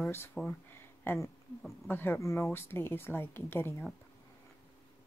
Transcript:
For, and but her mostly is like getting up.